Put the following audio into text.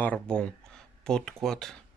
Farbą podkład.